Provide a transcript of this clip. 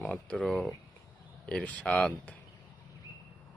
মাত্র ইরশাদ।